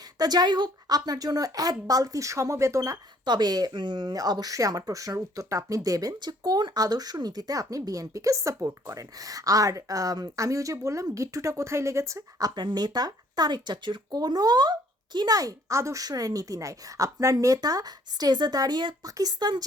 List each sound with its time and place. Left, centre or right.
0.2 s speech: right
3.2 s speech: right
15.4 s speech: right
19.0 s a woman's voice: right